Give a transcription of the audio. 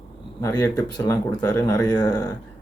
நிறைய டிப்ஸ் எல்லாம் கொடுத்தாரு. நிறைய.